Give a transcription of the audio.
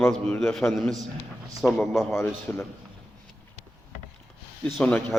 Buyurdu Efendimiz sallallahu aleyhi ve sellem. Bir sonraki.